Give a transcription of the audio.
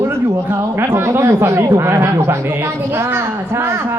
ก็ต้องอยู่กับเขา งั้นผมก็ต้องอยู่ฝั่งนี้ถูกไหมฮะ อยู่ฝั่งนี้ อย่างนี้อ่ะ ใช่ มา